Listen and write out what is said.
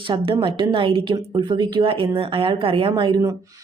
ശബ്ദം മറ്റൊന്നായിരിക്കും ഉത്ഭവിക്കുക എന്ന് അയാൾക്കറിയാമായിരുന്നു.